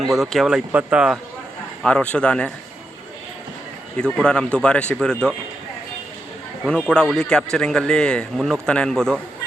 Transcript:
ಅನ್ಬೋದು. ಕೇವಲ 26 ವರ್ಷದ ಆನೆ. ಇದು ಕೂಡ ನಮ್ಮ ದುಬಾರೆ ಶಿಬಿರದ್ದು. ಇವನು ಕೂಡ ಹುಲಿ ಕ್ಯಾಪ್ಚರಿಂಗಲ್ಲಿ ಮುನ್ನುಗ್ತಾನೆ ಅನ್ಬೋದು.